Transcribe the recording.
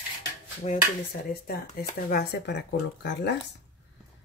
Voy a utilizar esta base para colocarlas.